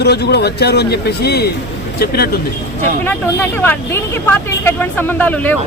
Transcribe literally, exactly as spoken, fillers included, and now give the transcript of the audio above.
రోజు కూడా వచ్చారు అని చెప్పేసి చెప్పినట్టుంది. చెప్పినట్టు ఉందంటే వా- దీనికి పార్టీలకు ఎటువంటి సంబంధాలు లేవు.